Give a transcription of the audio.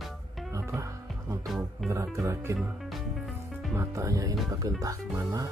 Apa, untuk gerak-gerakin matanya ini, tapi entah kemana.